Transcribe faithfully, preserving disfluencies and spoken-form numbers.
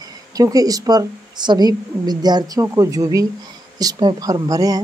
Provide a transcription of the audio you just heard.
क्योंकि इस पर सभी विद्यार्थियों को जो भी इसमें फॉर्म भरे हैं।